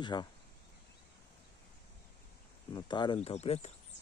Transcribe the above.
Já. Notaram onde tá o preto?